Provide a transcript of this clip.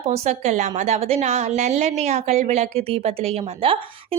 பொசக்கலாம், அதாவது நல்லெண்ணெய் அகல் விளக்கு தீபத்திலையும் வந்து.